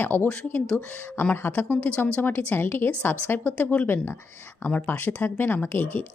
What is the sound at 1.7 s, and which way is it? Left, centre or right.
Speech, left.